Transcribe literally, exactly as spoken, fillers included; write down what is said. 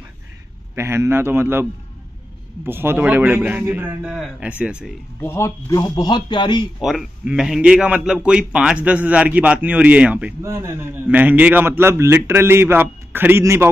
पहनना तो मतलब बहुत बड़े बड़े ब्रांड है, ब्रांड है ऐसे ऐसे ही, बहुत बहुत प्यारी। और महंगे का मतलब कोई पाँच दस हजार की बात नहीं हो रही है यहाँ पे, नहीं नहीं नहीं, नहीं। महंगे का मतलब लिटरली आप खरीद नहीं पाओ।